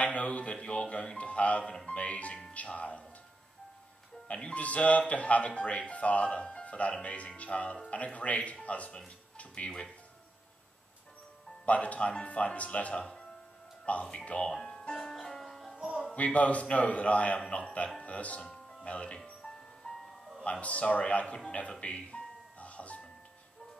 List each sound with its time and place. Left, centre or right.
0.0 s speech: left
4.3 s speech: centre
11.6 s speech: left
14.5 s music: centre
15.7 s music: centre
16.2 s speech: left
18.4 s music: centre
20.6 s speech: left
21.5 s music: left